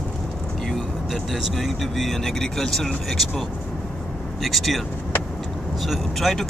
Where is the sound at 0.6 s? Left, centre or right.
Centre.